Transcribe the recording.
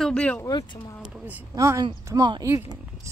He'll be at work tomorrow because not in tomorrow evening.